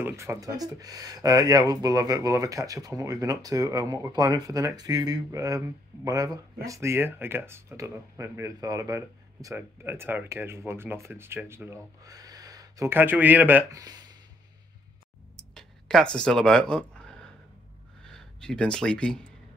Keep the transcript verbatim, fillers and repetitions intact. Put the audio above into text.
It looked fantastic. Uh, yeah, we'll, we'll have a, we'll have a catch up on what we've been up to and what we're planning for the next few um, whatever rest of the year, I guess. I don't know. I haven't really thought about it. It's like Tara Occasional Vlogs, nothing's changed at all. So we'll catch up with you in a bit. Cats are still about, look. She's been sleepy.